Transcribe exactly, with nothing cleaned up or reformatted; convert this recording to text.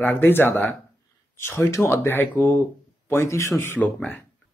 राख्दै जाँदा छैठौं अध्यायको पैंतिसौं श्लोकमा।